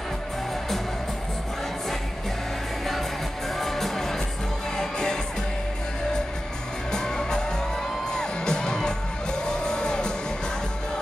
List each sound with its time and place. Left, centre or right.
3.5 s music: centre
6.9 s music: centre